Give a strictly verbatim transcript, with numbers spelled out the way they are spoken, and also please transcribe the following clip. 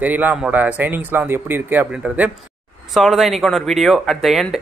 தெரியல நம்மளோட சைனிங்ஸ்லாம் வந்து எப்படி இருக்குது அப்படின்றது. ஸோ அவ்வளோதான் இன்றைக்கான ஒரு video. At the end.